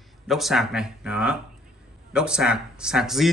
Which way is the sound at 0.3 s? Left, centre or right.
Centre.